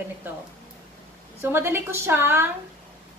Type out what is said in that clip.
Ganito. So, madali ko siyang